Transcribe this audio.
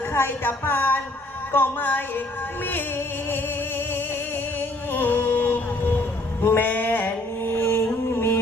ใครจะปานก็ไม่มี แม่นี้มี